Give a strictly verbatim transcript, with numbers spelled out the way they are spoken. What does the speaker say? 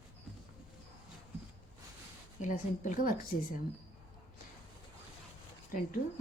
ఇలా సింపుల్గా వర్క్ చేసాము. ఫ్రంట్.